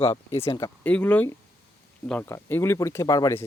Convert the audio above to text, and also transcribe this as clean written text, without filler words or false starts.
Cup, Asian cup, এইগুলোই দরকার, এগুলি পরীক্ষায় বারবার এসেছে।